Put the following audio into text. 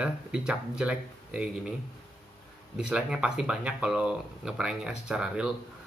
Dicap jelek kayak gini. Dislike-nya pasti banyak kalau ngepranknya secara real.